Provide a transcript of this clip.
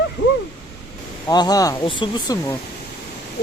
Aha, o su bu su mu?